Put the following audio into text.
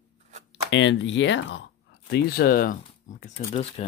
And yeah, these, like I said, this guy.